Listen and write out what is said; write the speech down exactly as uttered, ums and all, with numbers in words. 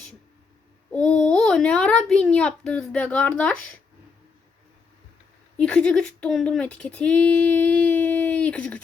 Oo, ne ara bin yaptınız be kardeş. Yıkıcı güç dondurma etiketi. Yıkıcı güç.